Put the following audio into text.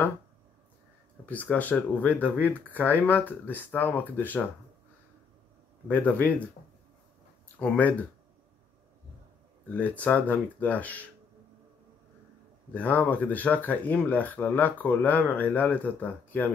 הפסקה של ובית דוד קיימת לסתר מקדשה. בית דוד עומד לצד המקדש. דהא מקדשה קאים להכללה כולה מעילה לטאטא. כי